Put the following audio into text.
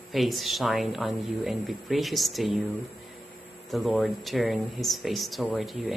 Face shine on you and be gracious to you. The Lord turn his face toward you.